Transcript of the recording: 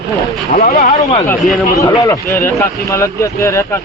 હાલો હાલો, સારું માલ. હાલો હાલો. 1381 માં લખજે, 1381.